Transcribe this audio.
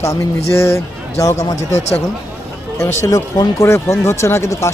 আমি নিজে যা হোক আমার যেতে হচ্ছে এখন, কেন সে লোক ফোন করে ফোন ধরছে না, কিন্তু।